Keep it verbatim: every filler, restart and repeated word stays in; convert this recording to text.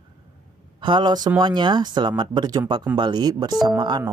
Halo semuanya, selamat berjumpa kembali bersama Ano.